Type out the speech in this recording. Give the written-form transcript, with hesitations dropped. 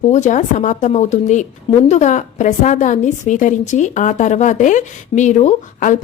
పూజ సమాప్తమవుతుంది. ముందుగా ప్రసాదాన్ని స్వీకరించి ఆ తర్వాతే మీరు అల్ప